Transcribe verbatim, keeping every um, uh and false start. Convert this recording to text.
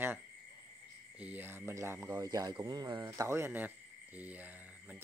Ha. Thì mình làm rồi trời cũng tối anh em. Thì mình.